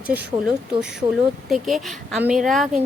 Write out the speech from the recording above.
হচ্ছে 16। তো 16 থেকে আমরা।